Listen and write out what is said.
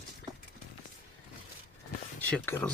Чеки.